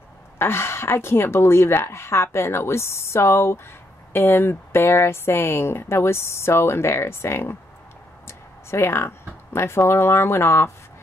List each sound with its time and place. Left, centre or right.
0.4 s speech: left